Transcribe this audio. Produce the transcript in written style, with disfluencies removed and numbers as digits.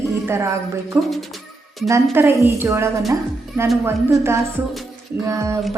ಈ ಥರ ಆಗಬೇಕು. ನಂತರ ಈ ಜೋಳವನ್ನು ನಾನು 1 ತಾಸು.